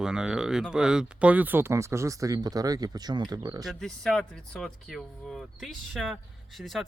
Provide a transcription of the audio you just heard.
Нова. По відсоткам скажи старі батарейки, по чому ти береш? 50% 1000, 60.